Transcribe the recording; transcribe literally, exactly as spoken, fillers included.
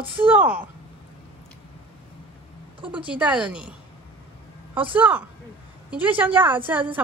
好吃哦，迫不及待了你，好吃哦。你觉得香蕉好吃还是草？